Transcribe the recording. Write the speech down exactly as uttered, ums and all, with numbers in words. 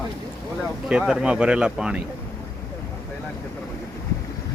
ખેતરમાં ભરેલા પાણી.